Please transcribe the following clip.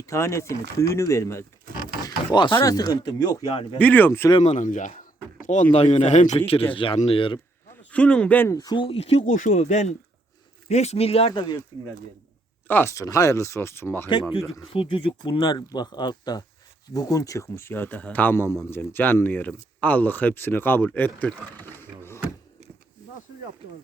Tanesini tüyünü vermez. O aslında. Para sıkıntım yok yani. Ben. Biliyorum Süleyman amca. Ondan yöne hemfikiriz canlı yerim. Şunun ben şu iki kuşu ben 5 milyar da versinler vermem. Olsun hayırlısı olsun bakayım amca. Tek cücük şu cücük bunlar bak altta. Bugün çıkmış ya daha. Tamam amcam canlı yerim. Allah hepsini kabul etti. Nasıl yaptınız?